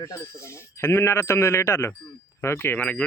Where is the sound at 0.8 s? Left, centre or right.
Left.